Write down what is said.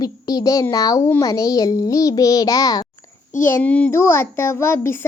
ಬಿಟ್ಟಿದೆ, ನಾವು ಮನೆಯಲ್ಲಿ ಬೇಡ ಎಂದು ಅಥವಾ.